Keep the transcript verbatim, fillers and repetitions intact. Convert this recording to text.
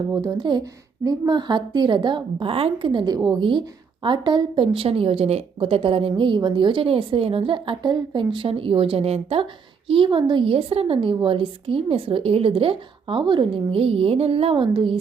ಮಾಡ್ಬೋದು ಅಂದರೆ, ನಿಮ್ಮ ಹತ್ತಿರದ ಬ್ಯಾಂಕ್ನಲ್ಲಿ ಹೋಗಿ ಅಟಲ್ ಪೆನ್ಷನ್ ಯೋಜನೆ ಗೊತ್ತಾಯ್ತಲ್ಲ ನಿಮಗೆ? ಈ ಒಂದು ಯೋಜನೆ ಹೆಸರು ಏನು ಅಂದರೆ ಅಟಲ್ ಪೆನ್ಷನ್ ಯೋಜನೆ ಅಂತ. ಈ ಒಂದು ಹೆಸರನ್ನು ನೀವು ಅಲ್ಲಿ ಸ್ಕೀಮ್ ಹೆಸರು ಹೇಳಿದ್ರೆ ಅವರು ನಿಮಗೆ ಏನೆಲ್ಲ ಒಂದು ಈ.